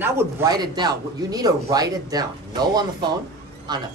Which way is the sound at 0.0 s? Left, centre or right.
Centre.